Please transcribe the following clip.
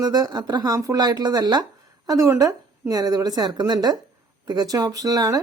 അത്ര ഹാംഫുൾ ആയിട്ടുള്ളതല്ല, അതുകൊണ്ട് ഞാനിതിവിടെ ചേർക്കുന്നുണ്ട്. തികച്ചും ഓപ്ഷണലാണ്.